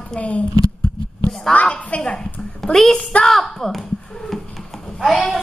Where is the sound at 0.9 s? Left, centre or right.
Centre.